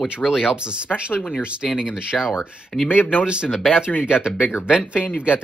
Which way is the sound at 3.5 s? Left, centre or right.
Centre.